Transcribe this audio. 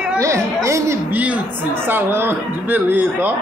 N Beauty, salão de beleza, ó.